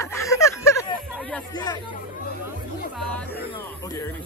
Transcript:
Okay, you're gonna.